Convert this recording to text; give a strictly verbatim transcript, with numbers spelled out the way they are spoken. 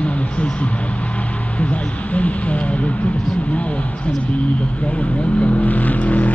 On the safety hazard, because I think uh, we're to the point now where it's gonna be either go or no go.